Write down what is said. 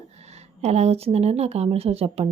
ఎలా వచ్చిందనేది నా కామెంట్స్లో చెప్పండి.